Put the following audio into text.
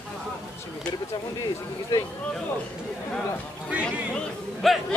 Sing pecah mundi, sing gisting.